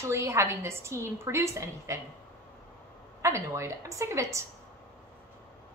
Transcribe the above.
Having this team produce anything. I'm annoyed. I'm sick of it.